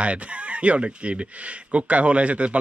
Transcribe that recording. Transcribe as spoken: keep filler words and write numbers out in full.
Lähet jonnekin. Niin kukaan ei huolehdi, että.